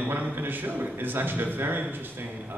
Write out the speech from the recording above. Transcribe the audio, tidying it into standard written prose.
What I'm going to show is actually a very interesting